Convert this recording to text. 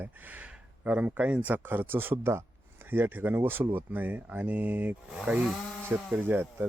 कारण काहींचा खर्चसुद्धा या ठिकाणी वसूल होत नाही आणि काही शेतकरी जे आहेत तर.